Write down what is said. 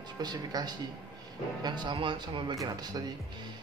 spesifikasi yang sama sama bagian atas tadi.